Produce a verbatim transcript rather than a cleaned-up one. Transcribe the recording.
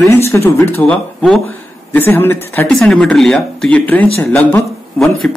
Trench का जो width होगा वो जैसे हमने तीस सेंटीमीटर लिया तो ये ट्रेंच लगभग एक सौ पचास।